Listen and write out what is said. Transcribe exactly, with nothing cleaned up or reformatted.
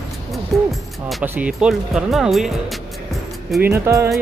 Uh, ah, pasipol. Tara na, uwi. Uwi na tayo.